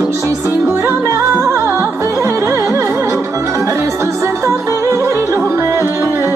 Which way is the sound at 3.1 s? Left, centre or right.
Right.